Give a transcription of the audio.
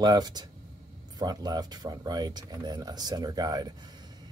Left, front left, front right, and then a center guide.